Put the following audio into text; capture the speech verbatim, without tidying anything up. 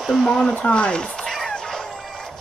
Demonetized.